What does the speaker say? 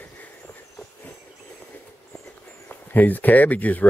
These cabbages